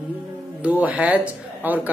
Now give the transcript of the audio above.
2 hatch और।